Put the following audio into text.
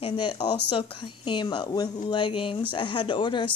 And it also came with leggings. I had to order a